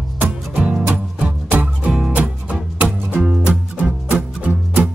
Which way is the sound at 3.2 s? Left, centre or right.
Centre.